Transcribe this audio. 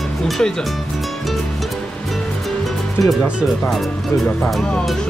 午睡枕。这个比较适合大人，这个比较大一点。